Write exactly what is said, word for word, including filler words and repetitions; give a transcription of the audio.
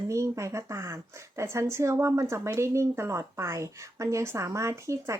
นิ่งไปก็ตาม แต่ฉันเชื่อว่ามันจะไม่ได้นิ่งตลอดไป มันยังสามารถที่จะ